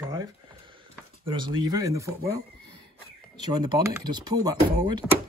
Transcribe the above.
Drive. There is a lever in the footwell showing the bonnet. You just pull that forward.